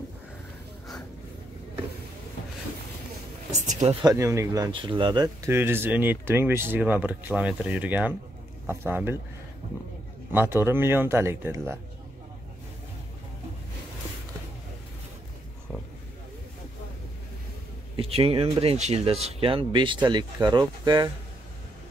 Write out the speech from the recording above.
Стеклоподъемник bilan tushiriladi. 417 521 kilometr yurgan avtomobil. Motori milliontalik dedilar. Xo'p. 2011-yilda chiqqan, 5 talik korobka.